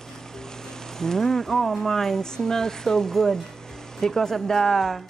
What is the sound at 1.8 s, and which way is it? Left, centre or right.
Speech, centre.